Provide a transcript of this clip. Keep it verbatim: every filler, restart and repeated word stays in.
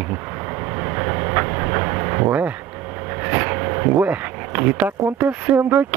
Ué? Ué, o que tá acontecendo aqui?